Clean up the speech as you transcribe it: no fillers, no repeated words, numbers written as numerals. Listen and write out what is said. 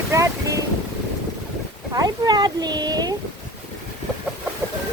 Bradley. Hi, Bradley.